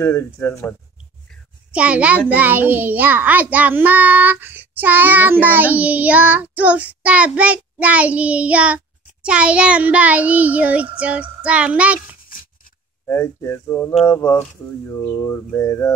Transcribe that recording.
De bitirelim hadi. Selam veriyor adama, selam veriyor, dosta bekleniyor. Selam veriyor, dosta bek. Herkes ona bakıyor merak.